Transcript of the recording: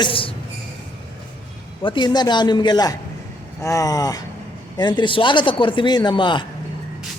ವತಿಯಿಂದ ನಾವು ನಿಮಗೆಲ್ಲ ಏನಂತೀರಿ, ಸ್ವಾಗತ ಕೋರ್ತೀವಿ ನಮ್ಮ.